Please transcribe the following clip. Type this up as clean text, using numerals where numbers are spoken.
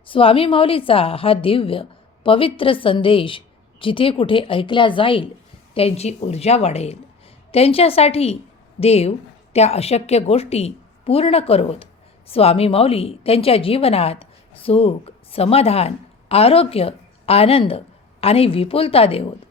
स्वामी माऊलीचा हा दिव्य पवित्र संदेश जिथे कुठे ऐकला जाईल त्यांची ऊर्जा वाढेल. त्यांच्यासाठी देव त्या अशक्य गोष्टी पूर्ण करोत. स्वामी माऊली त्यांच्या जीवनात सुख, समाधान, आरोग्य, आनंद आणि विपुलता देवोत.